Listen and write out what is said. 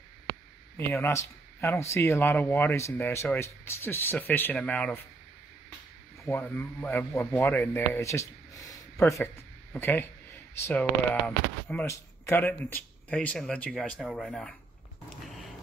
You know, not I don't see a lot of waters in there, so it's just sufficient amount of water in there. It's just perfect. Okay, so I'm gonna cut it and taste and let you guys know right now.